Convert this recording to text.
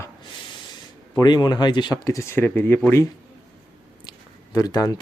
পড়েই মনে হয় যে সব কিছু ছেড়ে বেরিয়ে পড়ি। দুর্দান্ত।